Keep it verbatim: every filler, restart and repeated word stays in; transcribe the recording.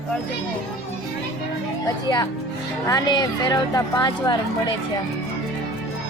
પછી આ આને ફેરવતા પાંચ વાર મળે છે.